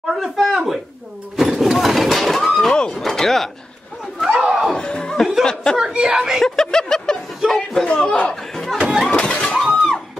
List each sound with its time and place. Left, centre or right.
0.1 s speech: centre
1.3 s a sound: centre
2.7 s a sound: centre
3.0 s speech: centre
4.5 s a sound: centre
4.7 s speech: centre
5.8 s speech: centre
6.4 s speech: centre
7.9 s speech: centre
8.7 s speech: centre
9.2 s a sound: centre
9.6 s music: centre